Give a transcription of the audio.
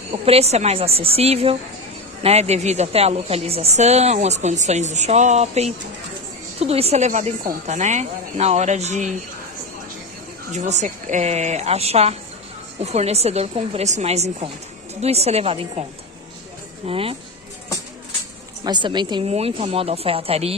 O preço é mais acessível, né? Devido até à localização, às condições do shopping. Tudo isso é levado em conta, né? Na hora de você achar um fornecedor com um preço mais em conta. Tudo isso é levado em conta, né? Mas também tem muita moda alfaiataria.